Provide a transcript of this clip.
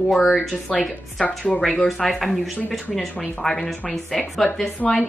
or just like stuck to a regular size. I'm usually between a 25 and a 26, but this one